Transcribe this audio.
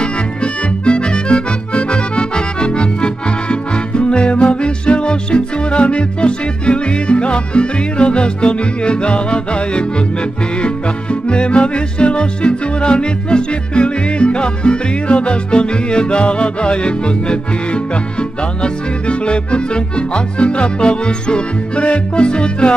Nema više loših cura, nit loših prilika, priroda što nije dala daje kozmetika. Nema više loših cura, nit loših prilika, priroda što nije dala daje kozmetika. Danas vidiš lepu crnku, a sutra plavušu, preko sutra.